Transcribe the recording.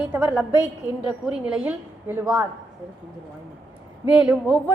நினைத்தவர் லப்பைக் என்ற கூறி நிலையில் எழுவார். மேலும் ஒவ்வொரு